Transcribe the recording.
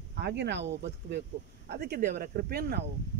ಹಾಗೆ ನಾವು ಬದುಕಬೇಕು. ಅದಕ್ಕೆ ದೇವರ ಕೃಪೆಯನ್ನು ನಾವು.